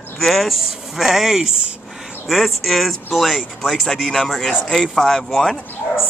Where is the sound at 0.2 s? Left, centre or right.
Centre.